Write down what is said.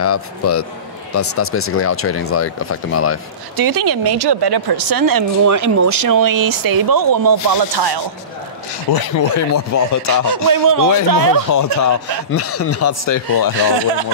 Have, but that's basically how trading's like affected my life. Do you think it made you a better person and more emotionally stable or more volatile? Way, way more volatile. Way more Way more volatile? Volatile. Not stable at all. Way more.